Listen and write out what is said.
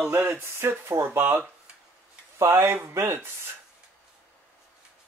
Let it sit for about 5 minutes.